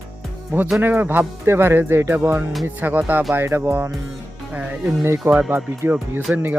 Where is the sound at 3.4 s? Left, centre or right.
Right.